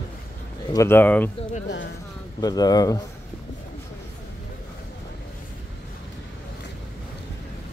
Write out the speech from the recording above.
Dobar dan. Dobar dan. Dobar dan.